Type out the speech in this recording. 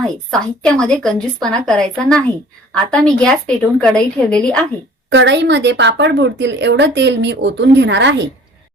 आहे. साहित्यामध्ये कंजूसपणा करायचा नाही. आता मी गॅस पेटवून कढई ठेवलेली आहे. कढईमध्ये पापड बुडतील एवढं तेल मी ओतून घेणार आहे.